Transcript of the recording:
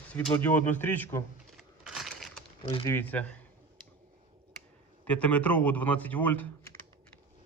Світлодіодну стрічку. Ось дивіться. 5-метрову 12 вольт.